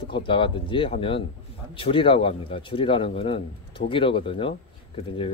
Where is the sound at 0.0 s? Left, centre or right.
Centre.